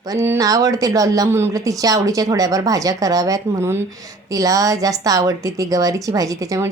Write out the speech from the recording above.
पण आवडते डॉलला, म्हणून म्हटलं तिच्या आवडीच्या थोड्याफार भाज्या कराव्यात, म्हणून तिला जास्त आवडते ती गवारीची भाजी, त्याच्यामुळे.